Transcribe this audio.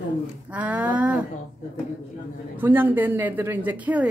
아, 분양된 애들은 이제 케어.